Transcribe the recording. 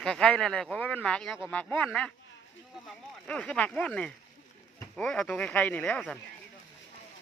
ไข่ๆ เลยๆ ขอยว่ามันหมากอิหยังก็หมากม่อนนะ เออ คือหมากม่อนนี่ โอ้ย เอาตัวไข่ๆ นี่แล้วซั่น